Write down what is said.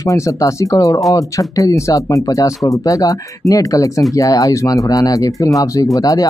87 करोड़ और छठे दिन 7.50 करोड़ रुपए का नेट कलेक्शन किया है आयुष्मान खुराना की फिल्म। आप सभी को बता दें।